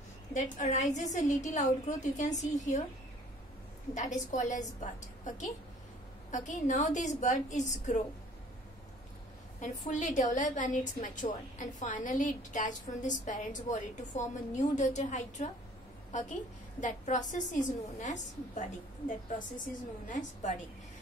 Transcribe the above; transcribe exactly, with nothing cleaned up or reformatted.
That arises a little outgrowth, you can see here, that is called as bud. Okay, okay, now this bud is grow and fully develop and it's matured and finally detached from this parent's body to form a new daughter hydra. Okay, that process is known as budding. That process is known as budding.